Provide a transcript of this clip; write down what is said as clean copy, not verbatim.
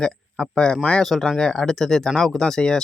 அப்போ மாயா சொல்கிறாங்க, அடுத்தது தனாவுக்கு தான் செய்ய.